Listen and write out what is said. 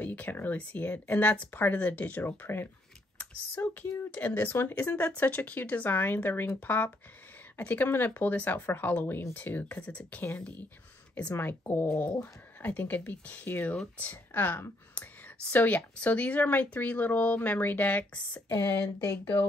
But you can't really see it. And that's part of the digital print. So cute. And this one, isn't that such a cute design? The ring pop. I think I'm going to pull this out for Halloween too, because it's a candy is my goal. I think it'd be cute. So yeah, so these are my three little Memorydex, and they go